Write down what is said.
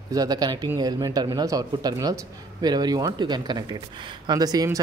These are the connecting element terminals, output terminals. Wherever you want, you can connect it. On the same side.